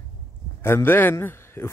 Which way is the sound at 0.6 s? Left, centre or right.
Left.